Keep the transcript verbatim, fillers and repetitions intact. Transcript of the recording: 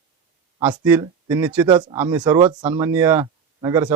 असतील ते निश्चितच आम्ही सर्वच सन्माननीय नगरसेवक.